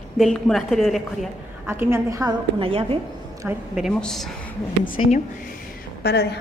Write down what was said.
Del monasterio del Escorial. Aquí me han dejado una llave, a ver, veremos, os enseño, para dejar.